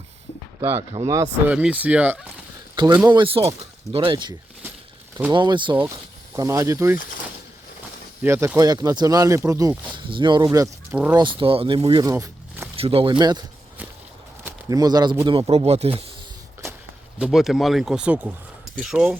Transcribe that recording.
Так, а у нас місія кленовий сок, до речі. Кленовий сок в Канаді тут є такий як національний продукт. З нього роблять просто неймовірно чудовий мед. І ми зараз будемо пробувати добити маленького соку. Пішов.